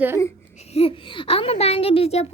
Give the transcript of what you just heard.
Ama bence biz